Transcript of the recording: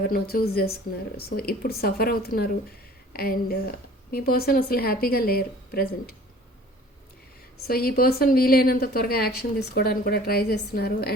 ఎవరినో చూస్ చేసుకున్నారు. సో ఇప్పుడు సఫర్ అవుతున్నారు. అండ్ మీ పర్సన్ అసలు హ్యాపీగా లేరు ప్రజెంట్. సో ఈ పర్సన్ వీలైనంత త్వరగా యాక్షన్ తీసుకోవడానికి కూడా ట్రై చేస్తున్నారు.